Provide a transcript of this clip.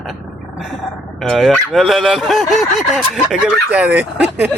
Ayan. La, la, la. Nagalit yan eh.